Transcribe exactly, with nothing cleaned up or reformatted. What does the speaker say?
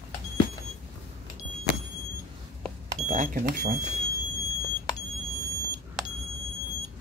The back and the front.